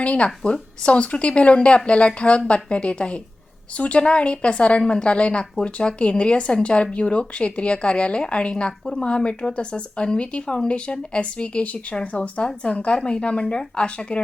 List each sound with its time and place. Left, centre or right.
0.0 s a woman's voice: left